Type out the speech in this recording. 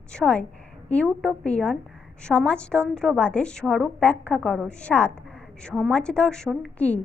6. Utopian সমাজতন্ত্রবাদের স্বরূপ ব্যাখ্যা করো। 7. সমাজ দর্শন কী?